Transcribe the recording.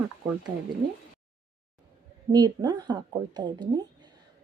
ಮಾಡ್ಕೊಳ್ತಾ ಇದ್ದೀನಿ. ನೀರನ್ನ ಹಾಕ್ಕೊಳ್ತಾ ಇದ್ದೀನಿ.